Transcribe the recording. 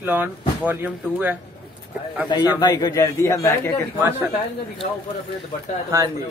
Lawn volume 2 है। सही है भाई को जल्दी है, मैं क्या दिखाओ ऊपर अपने दुपट्टा है। हाँ जी।